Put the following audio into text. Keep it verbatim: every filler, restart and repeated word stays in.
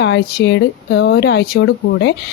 ഒരാഴ്ചയോട് ഒരാഴ്ചയോട് കൂടെ.